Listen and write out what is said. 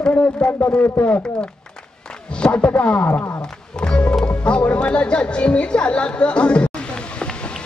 गणेश दणदणीत षटकार. आवड मला ज्याची मी त्यालाच.